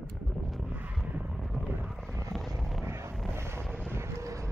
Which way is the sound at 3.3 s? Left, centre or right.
Right.